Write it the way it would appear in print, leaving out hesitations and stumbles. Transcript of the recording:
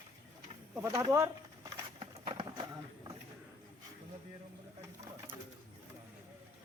Pataha duar.